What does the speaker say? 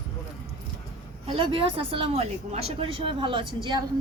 Hello viewers, আসসালামু আলাইকুম। আশা করি সবাই ভালো আছেন। জি।